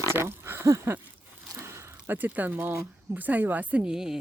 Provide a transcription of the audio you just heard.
어쨌든 뭐 무사히 왔으니.